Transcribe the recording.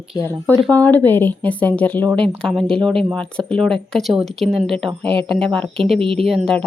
ഒരുപാട് പേര് മെസ്സഞ്ചറിലൂടെയും കമൻറ്റിലൂടെയും വാട്സപ്പിലൂടെ ഒക്കെ ചോദിക്കുന്നുണ്ട് കേട്ടോ, ഏട്ടന്റെ വർക്കിന്റെ വീഡിയോ എന്താടാ.